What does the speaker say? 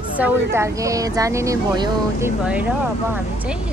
Soul टार्गे जाने नै भयो, त्यही भएर अब हामी चाहिँ।